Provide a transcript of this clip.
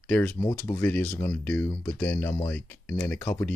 There's multiple videos I'm gonna do, but then I'm like, and then a couple of